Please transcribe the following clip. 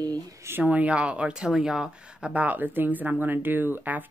Showing y'all or telling y'all about the things that I'm going to do after.